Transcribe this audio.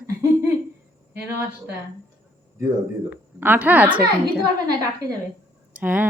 এই রসটা। দিয়ে দাও, দিয়ে দাও। আঠা আছে কিন্তু। না, গিলতে পারবে না, এটা আটকে যাবে। হ্যাঁ।